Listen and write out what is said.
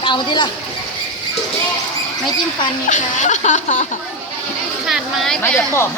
เอาที่ละ ไม้จิ้มฟันไงคะ ขาดไม้ มาเดี๋ยวปอก